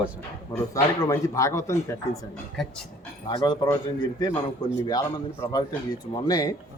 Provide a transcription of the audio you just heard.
మరోసారి ఇక్కడ మంచి భాగవతం కట్టించండి. ఖచ్చితంగా. భాగవత ప్రవచనం చెబితే మనం కొన్ని వేల మందిని ప్రభావితం చేయొచ్చు. మొన్నే.